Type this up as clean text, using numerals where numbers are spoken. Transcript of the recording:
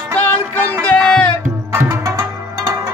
کوم دی؟